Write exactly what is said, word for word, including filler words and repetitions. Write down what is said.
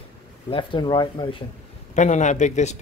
Left and right motion. Depending on how big this